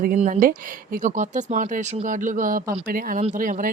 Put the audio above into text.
జరిగిందండి. ఇక కొత్త స్మార్ట్ రేషన్ కార్డులు పంపిణీ అనంతరం ఎవరైతే